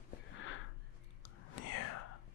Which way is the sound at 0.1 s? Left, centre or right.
Left.